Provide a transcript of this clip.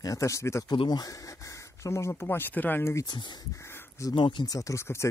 Я теж собі так подумав, що можна побачити реальну відстань з одного кінця Трускавця.